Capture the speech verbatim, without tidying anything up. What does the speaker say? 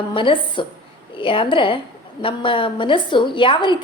ಮನಸ್ಸು ಅಂದ್ರೆ ನಮ್ಮ ಮನಸ್ಸು ಯಾವ ರೀತಿ.